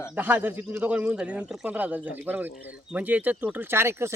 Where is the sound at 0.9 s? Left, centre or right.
Centre.